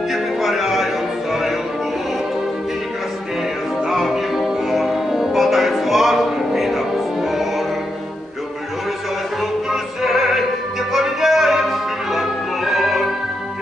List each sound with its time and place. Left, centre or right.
0.1 s music: centre
3.9 s music: centre
9.7 s music: centre